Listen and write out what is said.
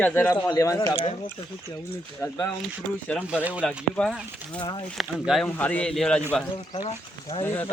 હજાર આપમાં લેવાની છે આપણે. કશું કહેવું નહીં. રાજભા, આમ થોડું શરમ ભરે એવું લાગ્યું બા. હા, એ તો. અને ગાય આમ હારી લેવડાવજો બા. ખરા ગાય.